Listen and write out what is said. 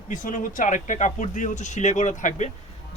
পিছনে হচ্ছে আরেকটা কাপড় দিয়ে হচ্ছে সেলাই করা থাকবে।